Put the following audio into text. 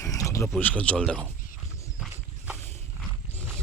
কতটা পরিষ্কার জল দেখো।